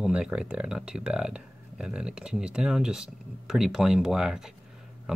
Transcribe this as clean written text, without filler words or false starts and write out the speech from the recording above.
Little nick right there, not too bad. And then it continues down, just pretty plain black.